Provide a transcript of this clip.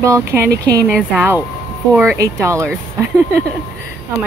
Ball candy cane is out for $8. Oh my.